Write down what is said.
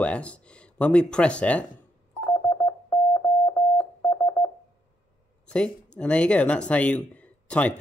When we press it, see, and there you go. And that's how you type.